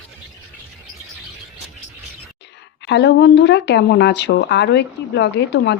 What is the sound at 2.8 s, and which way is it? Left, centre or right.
A woman's voice, left.